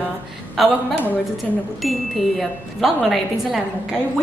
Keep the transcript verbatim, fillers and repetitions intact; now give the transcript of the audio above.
Uh, welcome back mọi người to channel của Tiên. Thì uh, vlog lần này Tiên sẽ làm một cái.